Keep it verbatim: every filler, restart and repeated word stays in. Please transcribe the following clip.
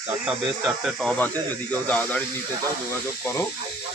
চারটা বেস, চারটে টপ আছে। যদি কেউ তাড়াতাড়ি নিতে চাও, যোগাযোগ করো।